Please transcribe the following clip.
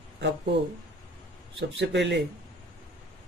आपको सबसे पहले।